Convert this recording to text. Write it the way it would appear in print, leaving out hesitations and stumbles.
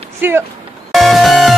See you.